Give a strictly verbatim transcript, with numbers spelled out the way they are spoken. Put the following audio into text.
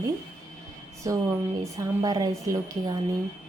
So ఈ సాంబార్ రైస్లోకి కానీ.